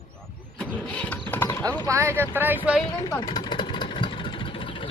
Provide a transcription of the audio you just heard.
Aku pae try suai kan, Bang.